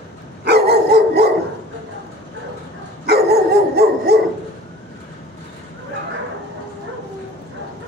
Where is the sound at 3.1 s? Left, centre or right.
Right.